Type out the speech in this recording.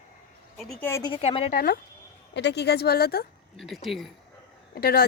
এদিকে এদিকে ক্যামেরা টানো। এটা কি গাছ বলো তো? এটা কি? এটা।